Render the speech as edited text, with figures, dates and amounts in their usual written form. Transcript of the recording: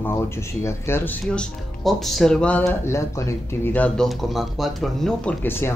8 GHz, observada la conectividad 2,4, no porque sea